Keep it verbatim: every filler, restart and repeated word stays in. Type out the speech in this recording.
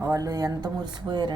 వాళ్ళు ఎంత మురిసిపోయారు.